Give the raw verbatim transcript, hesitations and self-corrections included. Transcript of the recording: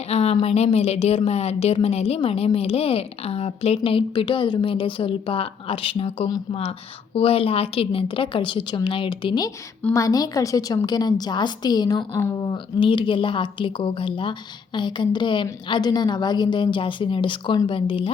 ಮಣೆ ಮೇಲೆ ದೇವ್ರ ಮ ದೇವ್ರ ಮನೆಯಲ್ಲಿ ಮಣೆ ಮೇಲೆ ಪ್ಲೇಟನ್ನ ಇಟ್ಬಿಟ್ಟು ಅದ್ರ ಮೇಲೆ ಸ್ವಲ್ಪ ಅರಿಶಿನ, ಕುಂಕುಮ, ಹೂವು ಎಲ್ಲ ಹಾಕಿದ ನಂತರ ಕಳ್ಶದ ಚೊಂಬನ್ನ ಇಡ್ತೀನಿ. ಮನೆ ಕಳ್ಶದ ಚೊಂಬಿಗೆ ನಾನು ಜಾಸ್ತಿ ಏನು ನೀರಿಗೆಲ್ಲ ಹಾಕ್ಲಿಕ್ಕೆ ಹೋಗಲ್ಲ, ಯಾಕಂದರೆ ಅದು ನಾನು ಅವಾಗಿಂದ ಏನು ಜಾಸ್ತಿ ನಡೆಸ್ಕೊಂಡು ಬಂದಿಲ್ಲ.